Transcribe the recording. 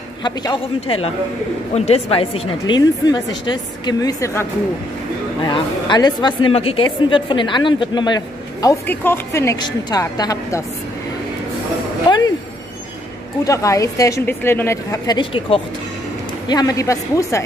Habe ich auch auf dem Teller. Und das weiß ich nicht. Linsen, was ist das? Gemüse-Ragout. Naja, alles, was nicht mehr gegessen wird von den anderen, wird nochmal aufgekocht für den nächsten Tag. Da habt ihr das. Und guter Reis, der ist ein bisschen noch nicht fertig gekocht. Hier haben wir die Basbousa.